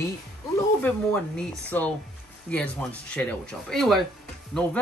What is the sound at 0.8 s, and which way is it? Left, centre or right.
Speech, centre.